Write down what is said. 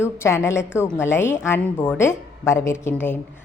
சேனலுக்கு உங்களை அன்போடு வரவேற்கின்றேன்.